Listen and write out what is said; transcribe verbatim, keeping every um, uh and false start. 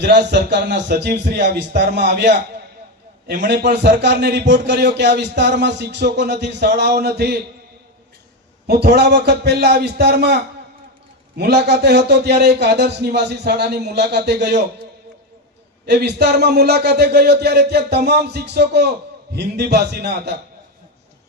ગુજરાત સરકારના સચિવ શ્રી આ વિસ્તારમાં આવ્યા. એમણે પણ સરકારને રિપોર્ટ કર્યો કે આ વિસ્તારમાં શિક્ષકો નથી, શાળાઓ નથી. હું થોડા વખત પહેલા આ વિસ્તારમાં મુલાકાતે હતો ત્યારે એક આદર્શ નિવાસી શાળાની મુલાકાતે ગયો. એ વિસ્તારમાં મુલાકાતે ગયો ત્યારે ત્યાં તમામ શિક્ષકો હિન્દી ભાષીના હતા.